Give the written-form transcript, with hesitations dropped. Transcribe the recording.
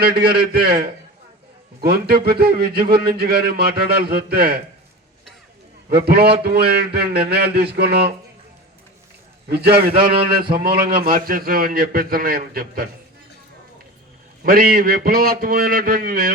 రెడ్డి గారు అయితే గొంతెప్పితే విద్య గురించి కానీ మాట్లాడాల్సి వస్తే విప్లవాత్మకమైనటువంటి నిర్ణయాలు తీసుకున్నాం, విద్యా విధానాన్ని సమూలంగా మార్చేసామని చెప్పేసి నేను చెప్తాను. మరి ఈ విప్లవాత్మకమైనటువంటి